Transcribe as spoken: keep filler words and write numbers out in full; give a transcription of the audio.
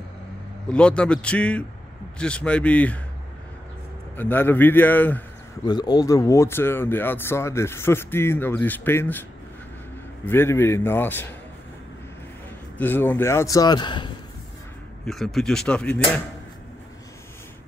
Lot number two, just maybe another video with all the water on the outside. There's fifteen of these pens. Very, very nice. This is on the outside. You can put your stuff in here.